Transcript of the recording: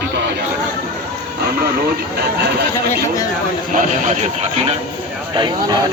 পাওয়া যাবে না। আমরা রোজ এক জায়গায় থাকলেও মাঝে মাঝে থাকি না, তাই আজ।